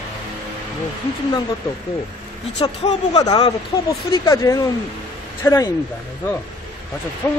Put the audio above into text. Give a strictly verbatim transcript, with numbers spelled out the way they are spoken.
뭐 흠집 난 것도 없고, 이 차 터보가 나와서 터보 수리까지 해놓은 차량입니다. 그래서 터보.